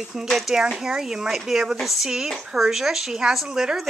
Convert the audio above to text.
You can get down here, you might be able to see Persia. She has a litter.